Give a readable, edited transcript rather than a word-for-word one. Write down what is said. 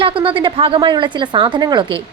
ാക്കുന്നതിന്റെ ഭാഗമായുള്ള ചില സാധനങ്ങളൊക്കെ.